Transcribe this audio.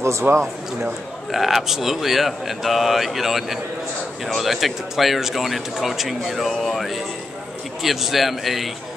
As well, you know. Absolutely, yeah, and you know, I think the players going into coaching, you know, it gives them a